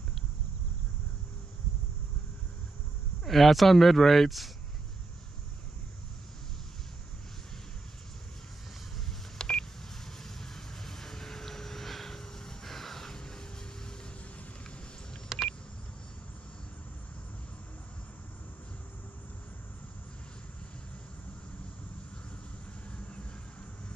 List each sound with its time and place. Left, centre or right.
3.3 s speech: centre
9.4 s beep: left
10.2 s vehicle: centre
15.3 s beep: centre